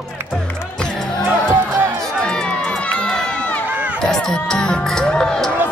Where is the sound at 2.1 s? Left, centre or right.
Centre.